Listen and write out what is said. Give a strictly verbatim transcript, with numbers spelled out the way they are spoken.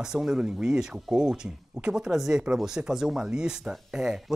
Neurolinguística, o coaching, o que eu vou trazer para você fazer uma lista é: